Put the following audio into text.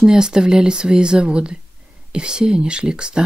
Оставляли свои заводы, и все они шли к